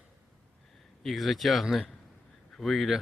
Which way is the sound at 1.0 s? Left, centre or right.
Centre.